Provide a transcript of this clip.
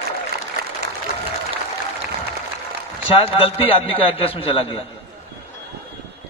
शायद गलती आदमी का एड्रेस में चला गया।